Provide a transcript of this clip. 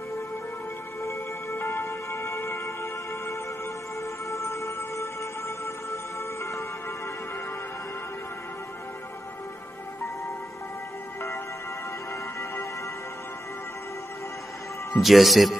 जैसे।